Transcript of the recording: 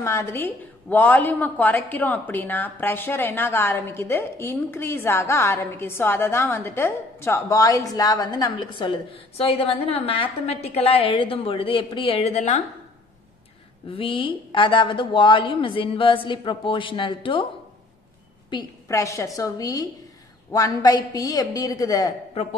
மாதிரி வால்யூமை குறைக்கிறோம் அப்படின்னா ப்ரெஷர் என்ன ஆக ஆரம்பிக்குது? இன்க்ரீஸ் ஆக ஆரம்பிக்குது. ஸோ அதை தான் வந்துட்டு பாயில்ஸ் லா வந்து நம்மளுக்கு சொல்லுது. ஸோ இதை வந்து நம்ம மேத்தமெட்டிக்கலாக எழுதும் பொழுது எப்படி எழுதலாம்? வி, அதாவது volume is inversely proportional to P, pressure. So V 1 by P எப்படி இருக்குது?